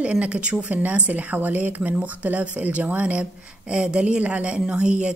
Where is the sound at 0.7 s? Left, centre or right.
Right.